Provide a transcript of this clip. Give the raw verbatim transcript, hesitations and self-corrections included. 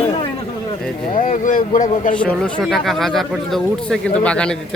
এই যে ষোলোশো টাকা হাজার পর্যন্ত উঠছে, কিন্তু বাগানে দিতে।